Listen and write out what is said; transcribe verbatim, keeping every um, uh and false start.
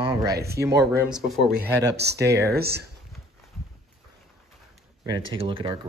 All right, a few more rooms before we head upstairs. We're gonna take a look at our